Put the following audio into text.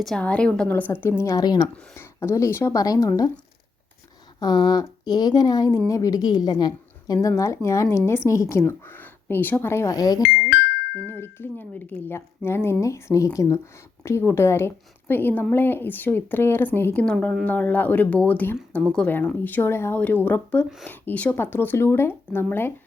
ചാരയുണ്ടെന്നുള്ള സത്യം നീ അറിയണം. അതുപോലെ ഈശോ പറയുന്നുണ്ട്, ഏകനായി നിന്നെ വിടുകയില്ല ഞാൻ, എന്തെന്നാൽ ഞാൻ നിന്നെ സ്നേഹിക്കുന്നു. അപ്പോൾ ഈശോ പറയുക, ഏകനായി നിന്നെ ഒരിക്കലും ഞാൻ വിടുകയില്ല, ഞാൻ നിന്നെ സ്നേഹിക്കുന്നു. പ്രിയ കൂട്ടുകാരെ, ഇപ്പോൾ ഈ നമ്മളെ ഈശോ ഇത്രയേറെ സ്നേഹിക്കുന്നുണ്ടെന്നുള്ള ഒരു ബോധ്യം നമുക്ക് വേണം. ഈശോയുടെ ആ ഒരു ഉറപ്പ് ഈശോ പത്രോസിലൂടെ നമ്മളെ